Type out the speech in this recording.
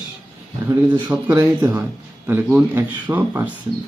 এখন যদি শতকরা নিতে হয় তাহলে গুণ 100%।